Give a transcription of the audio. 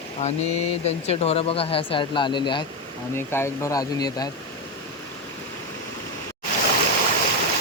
आणि त्यांचे ढोरं बघा ह्या साईडला आलेले आहेत आणि काही ढोरं अजून येत आहेत.